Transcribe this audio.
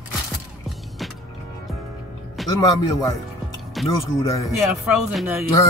This remind me of like middle school days. Yeah, frozen nuggets.